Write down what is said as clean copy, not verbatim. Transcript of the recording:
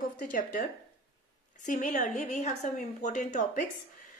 Of the chapter. Similarly, we have some important topics.